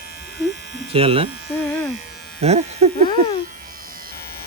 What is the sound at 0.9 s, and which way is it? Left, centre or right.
Speech, centre.